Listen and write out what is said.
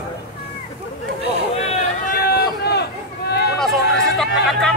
Una sonrisita para la cámara.